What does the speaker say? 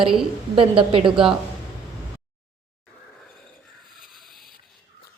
ബന്ധപ്പെടുക.